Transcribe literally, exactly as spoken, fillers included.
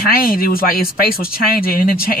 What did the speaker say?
Changed. It was like his face was changing, and it, cha-